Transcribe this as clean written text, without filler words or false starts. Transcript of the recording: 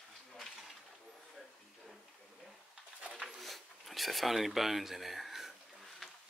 If they found any bones in here.